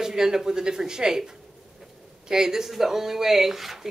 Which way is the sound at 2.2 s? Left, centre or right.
Centre.